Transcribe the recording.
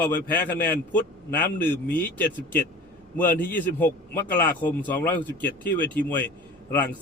ไปแพ้คะแนนพุทธน้ำดื่มหมี 77 เมื่อวันที่ 26 มกราคม 267 ที่เวทีมวยรัง